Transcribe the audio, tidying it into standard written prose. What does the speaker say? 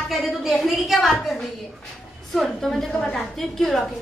कह दे, तू देखने की क्या बात कर रही है? सुन, तो मैं तेरे को बताती हूँ क्यों रॉकिंग।